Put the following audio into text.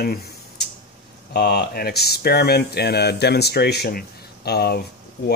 An experiment and a demonstration of what